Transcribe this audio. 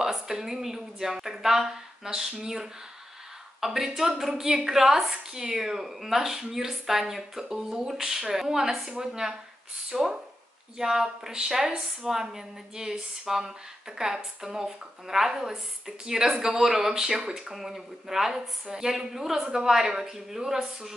Остальным людям. Тогда наш мир обретет другие краски, наш мир станет лучше. Ну а на сегодня все. Я прощаюсь с вами, надеюсь, вам такая обстановка понравилась, такие разговоры вообще хоть кому-нибудь нравятся. Я люблю разговаривать, люблю рассуждать.